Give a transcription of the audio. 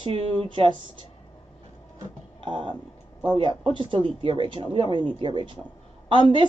To just, well, yeah, we'll just delete the original. We don't really need the original. On this